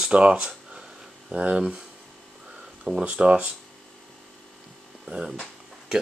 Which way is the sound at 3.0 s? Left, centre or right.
Right.